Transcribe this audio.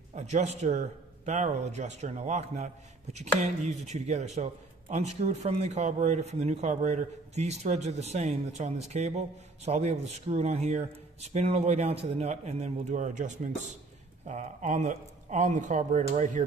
adjuster, barrel adjuster, and a lock nut, but you can't use the two together. So unscrew it from the carburetor, from the new carburetor. These threads are the same that's on this cable, so I'll be able to screw it on here, spin it all the way down to the nut, and then we'll do our adjustments on the carburetor right here.